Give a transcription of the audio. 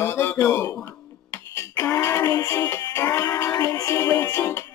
Another go. Come and see, Wincy.